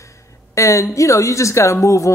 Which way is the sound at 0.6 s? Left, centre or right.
Left.